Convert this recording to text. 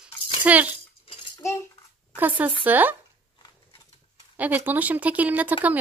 Tır kasası. Evet, bunu şimdi tek elimle takamıyorum.